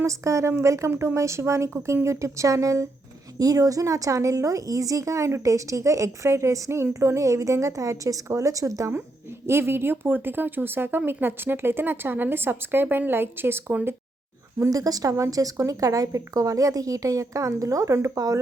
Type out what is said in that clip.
నమస్కారం, welcome to my Shivani cooking YouTube channel. ఈరోజు నా ఛానల్లో ఈజీగా అండ్ టేస్టీగా ఎగ్ ఫ్రైడ్ రైస్ని ఇంట్లోనే ఏ విధంగా తయారు చేసుకోవాలో చూద్దాం. ఈ వీడియో పూర్తిగా చూశాక మీకు నచ్చినట్లయితే నా ఛానల్ని subscribe and like చేసుకోండి. ముందుగా స్టవ్ ఆన్ చేసుకొని కడాయి పెట్టుకోవాలి. అది హీట్ అయ్యాక అందులో 2 పావుల